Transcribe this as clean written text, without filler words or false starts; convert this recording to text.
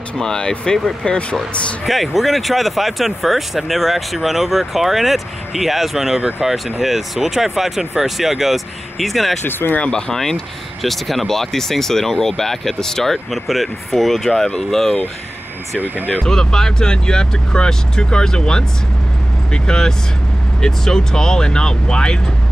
My favorite pair of shorts. Okay, we're gonna try the 5-ton first. I've never actually run over a car in it. He has run over cars in his, so we'll try 5-ton first, see how it goes. He's gonna actually swing around behind just to kind of block these things so they don't roll back at the start. I'm gonna put it in four-wheel drive low and see what we can do. So with a 5-ton, you have to crush two cars at once because it's so tall and not wide.